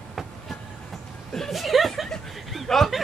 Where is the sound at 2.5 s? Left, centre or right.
Centre.